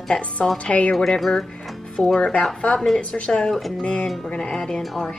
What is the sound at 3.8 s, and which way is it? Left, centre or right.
Speech, left.